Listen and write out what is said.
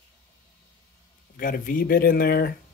I've got a V-bit in there.